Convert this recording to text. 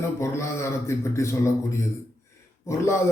பொருளாதாரத்தை பற்றி சொல்லக்கூடியது. பொருளாதார.